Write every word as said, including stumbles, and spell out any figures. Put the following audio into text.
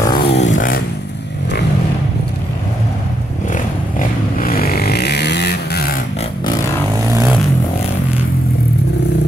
(no speech)